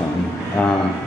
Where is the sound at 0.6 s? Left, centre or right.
Centre.